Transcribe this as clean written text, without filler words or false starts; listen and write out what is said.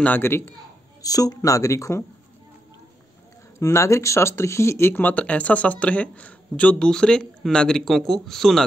नागरिक सुनागरिक हों। नागरिक शास्त्र ही एकमात्र ऐसा शास्त्र है जो दूसरे नागरिकों को सुनागरिक।